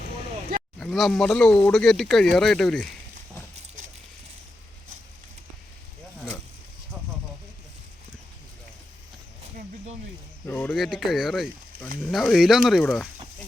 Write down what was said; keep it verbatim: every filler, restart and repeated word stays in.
അങ്ങനെ നമ്മുടെ ലോഡ് കയറ്റി കഴിയാറായിട്ട് ഇവര്. ലോഡ് കയറ്റി കഴിയാറായി. എന്നാ വെയിലാന്നറിയ ഇവിടെ.